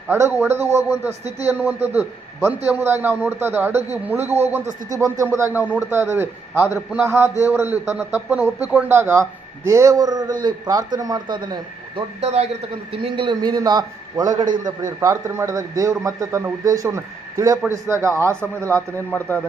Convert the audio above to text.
ಹಡಗು ಒಡೆದು ಹೋಗುವಂಥ ಸ್ಥಿತಿ ಎನ್ನುವಂಥದ್ದು ಬಂತು ಎಂಬುದಾಗಿ ನಾವು ನೋಡ್ತಾ ಇದ್ದೇವೆ. ಹಡಗು ಮುಳುಗಿ ಹೋಗುವಂಥ ಸ್ಥಿತಿ ಬಂತು ಎಂಬುದಾಗಿ ನಾವು ನೋಡ್ತಾ ಇದ್ದೇವೆ. ಆದರೆ ಪುನಃ ದೇವರಲ್ಲಿ ತನ್ನ ತಪ್ಪನ್ನು ಒಪ್ಪಿಕೊಂಡಾಗ ದೇವರಲ್ಲಿ ಪ್ರಾರ್ಥನೆ ಮಾಡ್ತಾ ಇದ್ದಾನೆ. ದೊಡ್ಡದಾಗಿರ್ತಕ್ಕಂಥ ತಿಮಿಂಗಿಲ ಮೀನಿನ ಒಳಗಡೆಯಿಂದ ಪ್ರಾರ್ಥನೆ ಮಾಡಿದಾಗ ದೇವರು ಮತ್ತೆ ತನ್ನ ಉದ್ದೇಶವನ್ನು ತಿಳಿಯಪಡಿಸಿದಾಗ ಆ ಸಮಯದಲ್ಲಿ ಆತನ ಏನು ಮಾಡ್ತಾ ಇದ್ದಾನೆ?